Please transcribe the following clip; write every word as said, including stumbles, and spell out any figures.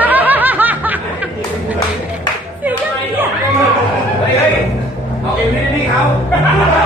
เฮ้ยเฮ้ยเอาเอ็มนี่นี่เขา